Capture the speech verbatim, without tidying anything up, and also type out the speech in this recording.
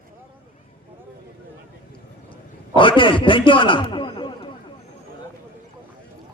Okay, thank you అన్న.